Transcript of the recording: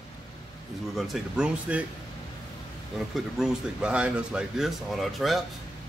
Is we're going to take the broomstick. We're going to put the broomstick behind us like this on our traps.